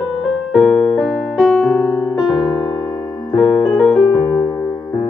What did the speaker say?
(no speech)